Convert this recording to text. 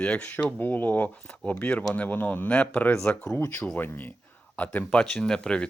Якщо було обірване воно не при закручуванні, а тим паче не при